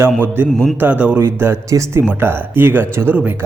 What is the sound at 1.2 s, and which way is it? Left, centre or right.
A man's voice, right.